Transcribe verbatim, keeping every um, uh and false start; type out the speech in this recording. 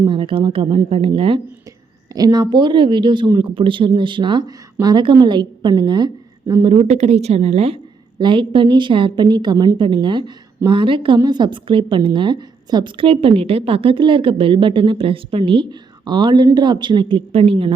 மறக்காமல் கமெண்ட் பண்ணுங்கள். நான் போடுற வீடியோஸ் உங்களுக்கு பிடிச்சிருந்துச்சுன்னா மறக்காமல் லைக் பண்ணுங்கள். நம்ம ரோட்டுக்கடை சேனலை லைக் பண்ணி, ஷேர் பண்ணி, கமெண்ட் பண்ணுங்கள். மறக்காமல் சப்ஸ்கிரைப் பண்ணுங்கள். சப்ஸ்கிரைப் பண்ணிவிட்டு பக்கத்தில் இருக்க பெல் பட்டனை ப்ரெஸ் பண்ணி ஆளுன்ற ஆப்ஷனை கிளிக் பண்ணிங்கன்னா.